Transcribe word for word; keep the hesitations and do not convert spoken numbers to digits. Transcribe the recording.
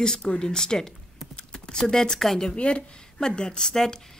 This code instead. So that's kind of weird, but that's that.